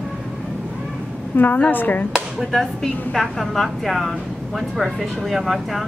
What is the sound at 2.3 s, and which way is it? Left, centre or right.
A woman's voice, centre.